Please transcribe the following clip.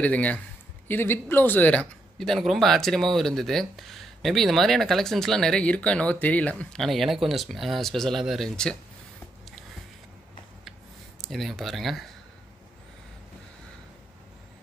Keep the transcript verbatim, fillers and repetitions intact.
வருதுங்க. இது with blouse வேறு. இது எனக்கு ரொம்ப ஆச்சரியமாகவும் இருந்தது. மேபி இந்த மாதிரியான கலெக்ஷன்ஸ்லாம் நிறைய இருக்கோ என்னவோ தெரியல. ஆனால் எனக்கு கொஞ்சம் ஸ்பெஷலாக தான் இருந்துச்சு. இதையும் பாருங்கள்.